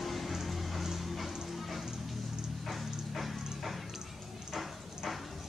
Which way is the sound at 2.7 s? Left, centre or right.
Centre.